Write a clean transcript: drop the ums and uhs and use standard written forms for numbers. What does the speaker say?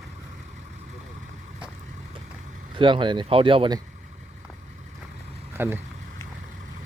เครื่องเท่าไหร่นี่ เผาเดียวบ่นี่ คันนี้